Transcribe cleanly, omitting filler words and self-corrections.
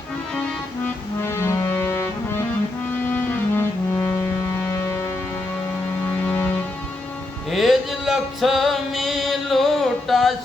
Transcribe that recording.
એ જ લક્ષ્મી લોટા.